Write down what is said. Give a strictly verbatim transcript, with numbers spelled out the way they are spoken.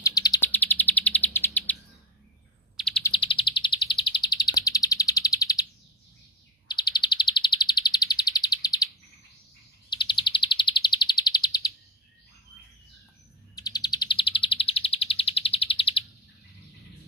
(no speech)